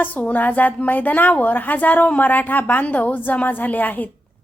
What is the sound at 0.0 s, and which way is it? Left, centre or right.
A woman's voice, centre.